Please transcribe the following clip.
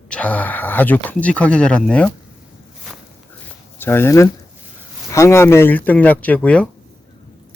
자, 아주 큼직하게 자랐네요. 자, 얘는 항암의 1등 약재고요.